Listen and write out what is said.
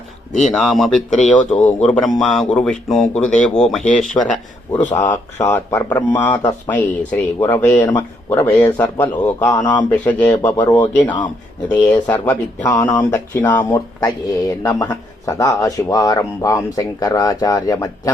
దీనామపిత్రయోతో గురు బ్రహ్మ గురు విష్ణు గురుదేవో మహేశ్వర గురు సాక్షాత్ పరబ్రహ్మ తస్మై శ్రీ గురవే నమః. గురవే సర్వలోకానాం విషజే భవరోగిణాం నిధయే సర్వవిద్యానాం దక్షిణామూర్తయే నమః. సదాశివారంభాం శంకరాచార్య మధ్య.